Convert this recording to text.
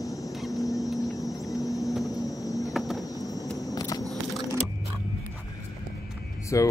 So